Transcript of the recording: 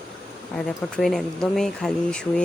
আর দেখো ট্রেন একদমই খালি, শুয়ে।